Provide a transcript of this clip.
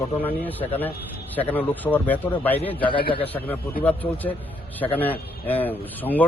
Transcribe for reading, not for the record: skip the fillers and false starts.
ঘটনা নিয়ে সেখানে লোকসভার ভেতরে বাইরে জায়গায় জায়গায় সেখানে প্রতিবাদ চলছে। সেখানে।